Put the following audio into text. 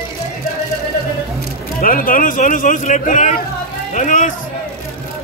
Dhanush, Dhanush, Dhanush, left to right. Dhanush.